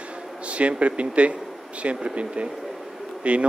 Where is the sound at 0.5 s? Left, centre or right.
Right.